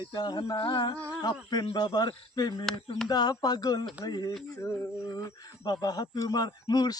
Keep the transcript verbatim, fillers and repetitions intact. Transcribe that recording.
না, হাফেন বাবার প্রেমে তোমরা পাগল হয়েছো, বাবা তোমার মুর্শিদ।